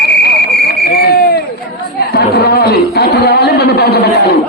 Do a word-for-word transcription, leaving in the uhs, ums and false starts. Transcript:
Tractor రావాలి, tractor రావాలి, బండి పాయింట్లు పెట్టాలి.